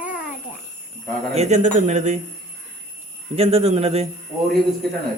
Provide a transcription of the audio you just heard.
ഇജ്ജ് എന്താ തിന്നണത്? ഇജ്ജ് എന്താ തിന്നണത്? ഓറിയോ ബിസ്ക്കറ്റാണ്.